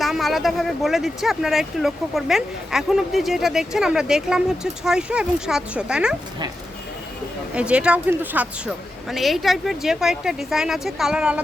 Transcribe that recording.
দাম আলাদাভাবে বলে দিচ্ছে, আপনারা একটু লক্ষ্য করবেন। এখন অবধি যেটা দেখছেন আমরা দেখলাম হচ্ছে 600 এবং 700, তাই না? হ্যাঁ। এই যেটাও কিন্তু 700। মানে এই টাইপের যে কয়েকটা ডিজাইন আছে, কালার আলাদা।